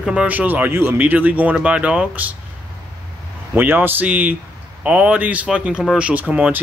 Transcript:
Commercials, are you immediately going to buy dogs? When y'all see all these fucking commercials come on